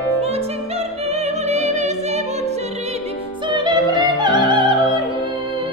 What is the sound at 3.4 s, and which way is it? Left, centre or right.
Opera, centre.